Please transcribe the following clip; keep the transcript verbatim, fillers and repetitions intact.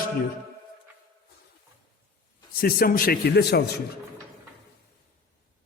Başlıyor. Sistem bu şekilde çalışıyor.